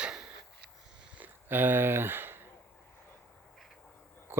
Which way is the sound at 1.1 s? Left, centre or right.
Right.